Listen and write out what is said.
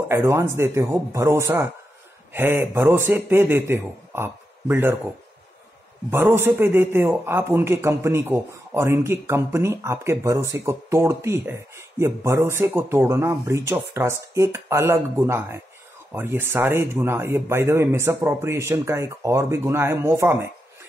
Advance देते हो, भरोसा है, भरोसे पे देते हो आप बिल्डर को, भरोसे पे देते हो आप उनके कंपनी को, और इनकी कंपनी आपके भरोसे को तोड़ती है। ये भरोसे को तोड़ना, breach of trust, एक अलग गुनाह है। और ये सारे गुनाह, ये by the way misappropriation का एक और भी गुनाह है मोफा में।